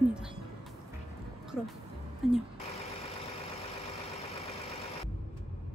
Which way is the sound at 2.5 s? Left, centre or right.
Centre.